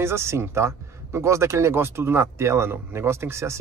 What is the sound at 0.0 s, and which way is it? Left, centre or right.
Speech, centre.